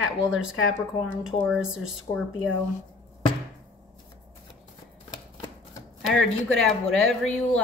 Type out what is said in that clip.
Well, there's Capricorn, Taurus, there's Scorpio. I heard you could have whatever you